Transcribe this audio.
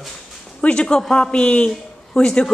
Who's the good puppy? Who's the good